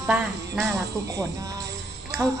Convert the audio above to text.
ป้าน่ารักทุกคน เข้า